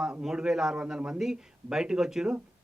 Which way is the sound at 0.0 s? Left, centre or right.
Centre.